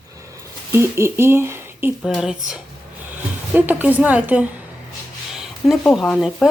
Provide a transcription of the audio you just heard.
І перець. Ну, такий, знаєте, непоганий перець.